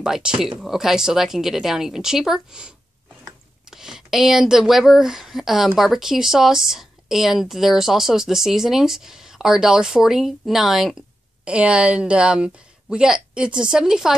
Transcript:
Buy two, okay, so that can get it down even cheaper. And the Weber barbecue sauce, and there's also the seasonings, are $1.49, and it's a 75.